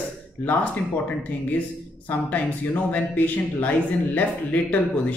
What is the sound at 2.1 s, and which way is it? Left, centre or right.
Speech, left.